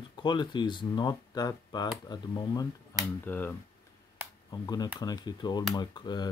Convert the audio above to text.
Quality is not that bad at the moment, and I'm gonna connect it to all my